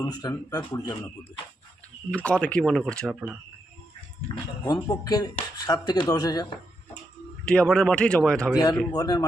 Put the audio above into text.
অনুষ্ঠানটা পরিচালনা করবে। কত কি মনে করছেন আপনারা? কমপক্ষে 7 থেকে 10 হাজার। টিয়াবনের মাঠেই জমায়েত হবে আর কি। টিয়াবনের।